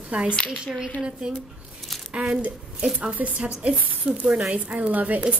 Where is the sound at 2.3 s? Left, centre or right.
Right.